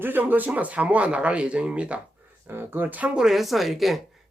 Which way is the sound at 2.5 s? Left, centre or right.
Right.